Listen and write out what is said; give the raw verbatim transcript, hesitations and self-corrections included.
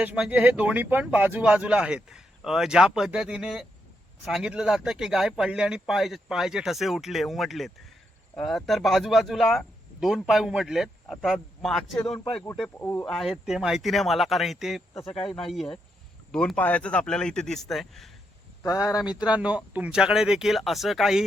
म्हणजे हे दोन्ही पण बाजूबाजूला आहेत. अ, ज्या पद्धतीने सांगितलं जातं की गाय पडली आणि पाय पायाचे ठसे उठले, उमटलेत, अ, तर बाजूबाजूला दोन पाय उमटलेत. आता मागचे दोन पाय कुठे उ- आहेत ते माहिती नाही मला, कारण इथे तसं काही नाही आहे. दोन पायाचंच आपल्याला इथे दिसतंय. तर मित्रांनो, तुमच्याकडे देखील असं काही.